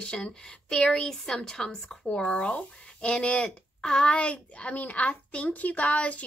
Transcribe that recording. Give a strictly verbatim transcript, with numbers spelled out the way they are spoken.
Fairies Sometimes Quarrel, and it, I, I mean, I think you guys,